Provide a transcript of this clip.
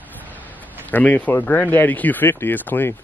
I mean, for a granddaddy Q50, it's clean.